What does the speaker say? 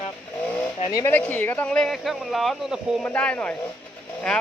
แต่อันนี้ไม่ได้ขี่ก็ต้องเร่งให้เครื่องมันร้อนอุณหภูมิมันได้หน่อย นะครับ